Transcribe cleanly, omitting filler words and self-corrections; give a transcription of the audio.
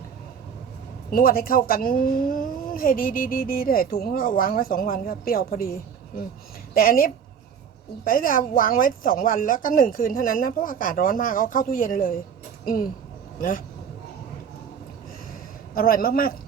นวดให้เข้ากัน ให้ดีดีดีดีใส่ถุงแล้วก็วางไว้2 วันก็เปรี้ยวพอดี แต่อันนี้ ไปจะวางไว้2 วันแล้วก็1 คืนเท่านั้นนะเพราะอากาศร้อนมากเอาเข้าตู้เย็นเลย นะ อร่อยมากๆ